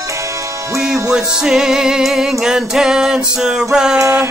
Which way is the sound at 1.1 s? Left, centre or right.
Centre.